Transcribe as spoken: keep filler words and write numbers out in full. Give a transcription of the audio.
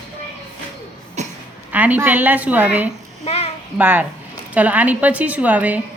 આની પહેલાં શું આવે? બાર. ચલો, આની પછી શું આવે?